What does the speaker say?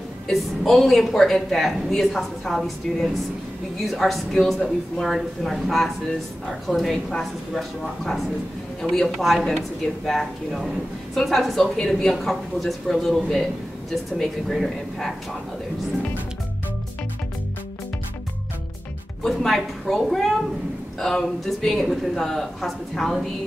It's only important that we as hospitality students, we use our skills that we've learned within our classes, our culinary classes, the restaurant classes, and we apply them to give back, you know. Sometimes it's okay to be uncomfortable just for a little bit, just to make a greater impact on others. With my program, just being within the hospitality